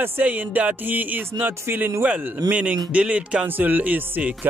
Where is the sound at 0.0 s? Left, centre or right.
Right.